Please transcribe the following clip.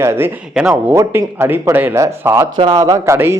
ஏன்னா ஓட்டிங் அடிப்படையில் சாச்சனா தான் கடைசி.